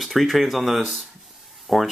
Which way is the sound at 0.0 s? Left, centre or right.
Centre.